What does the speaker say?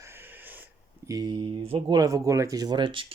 I w ogóle jakieś woreczki.